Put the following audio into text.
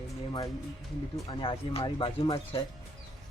મેં મળી લીધું અને આજે મારી બાજુમાં જ છે.